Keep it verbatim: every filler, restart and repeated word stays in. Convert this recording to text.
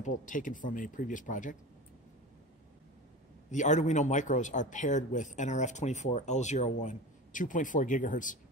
Taken from a previous project. The Arduino Micros are paired with N R F twenty-four L zero one two point four gigahertz.